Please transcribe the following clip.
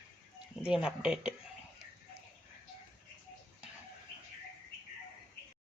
దీని అప్డేట్.